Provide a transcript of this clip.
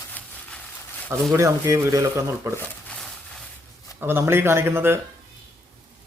അതും കൂടി നമുക്ക് ഈ വീഡിയോയിലൊക്കെ ഒന്ന് ഉൾപ്പെടുത്താം. അപ്പോൾ നമ്മൾ ഈ കാണിക്കുന്നത്.